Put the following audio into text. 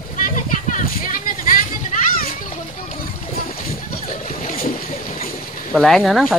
ប្រឡែងនៅហ្នឹង។